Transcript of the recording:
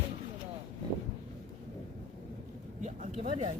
이 안개발이 아니고.